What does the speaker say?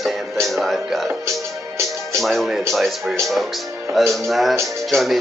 Damn thing that I've got. It's my only advice for you folks. Other than that, join me.